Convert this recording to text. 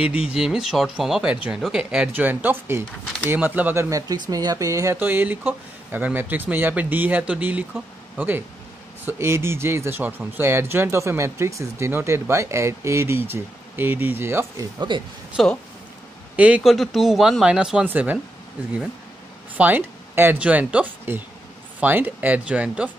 ADJ means short form of adjoint. Okay, adjoint of A. A मतलब अगर matrix में यहाँ पे A है तो A लिखो, अगर मैट्रिक्स में यहाँ पे D है तो D लिखो। Okay, so ADJ is the short form. So adjoint of a matrix is denoted by ADJ, ADJ of A. Okay, so A equal to 2 1 -1 7 is given. Find adjoint of A. Find adjoint of